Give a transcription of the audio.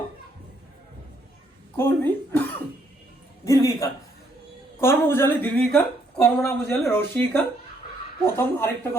কর্মী দীর্ঘইকার। কর্ম বোঝালে দীর্ঘইকার, কর্ম না বোঝালে রস্বইকার। প্রথম আরেকটা।